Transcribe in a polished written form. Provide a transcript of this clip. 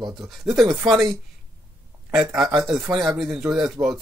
well too. This thing was funny. It's funny. I really enjoyed that as well.